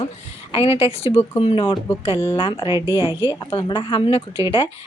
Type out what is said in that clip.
അങ്ങനെ ടെക്സ്റ്റ് ബുക്കും നോട്ട് ബുക്കെല്ലാം റെഡിയാക്കി. അപ്പോൾ നമ്മുടെ ഹംനക്കുട്ടിയുടെ